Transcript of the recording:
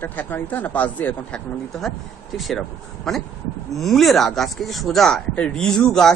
একটা ঠেকনা দিতে হয় না, পাশ দিয়ে এরকম ঠেকনা দিতে হয়, ঠিক সেরকম। মানে মূলেরা গাছকে যে সোজা একটা ঋজু গাছ।